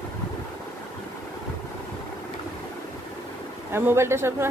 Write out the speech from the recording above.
আর মোবাইলটা সবসময়।